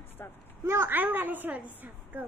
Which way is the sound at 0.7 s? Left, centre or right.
Right.